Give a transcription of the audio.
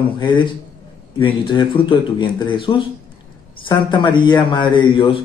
Mujeres, y bendito es el fruto de tu vientre, Jesús. Santa María, Madre de Dios,